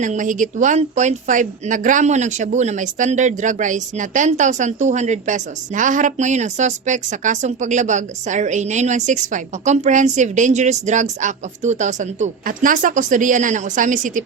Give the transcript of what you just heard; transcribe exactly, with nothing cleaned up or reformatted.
Ng mahigit one point five na gramo ng shabu na may standard drug price na ten thousand two hundred pesos. Nahaharap ngayon ang suspect sa kasong paglabag sa R A nine one six five o Comprehensive Dangerous Drugs Act of two thousand two at nasa kustodiya na ng Ozamiz City.